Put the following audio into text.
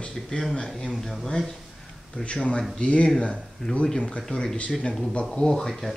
Постепенно им давать, причем отдельно людям, которые действительно глубоко хотят.